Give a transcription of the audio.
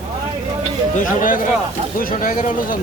200 টাকা করে, 200 টাকা করে।